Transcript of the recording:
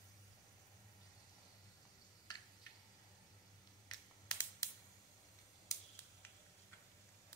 (no speech)